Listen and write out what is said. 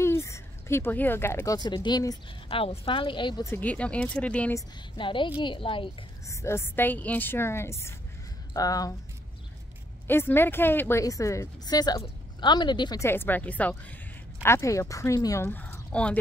These people here got to go to the dentist. I was finally able to get them into the dentist. Now they get like a state insurance. It's Medicaid, but it's a, since I'm in a different tax bracket, so I pay a premium on.